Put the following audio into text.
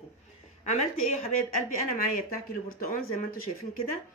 عملت إيه يا حبايب قلبي؟ أنا معايا بتاع كيلو برتقان زي ما أنتم شايفين كده.